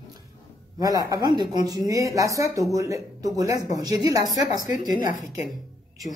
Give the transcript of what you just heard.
Voilà, avant de continuer, la soeur togolaise, bon, j'ai dit la soeur parce que tenue africaine. Tu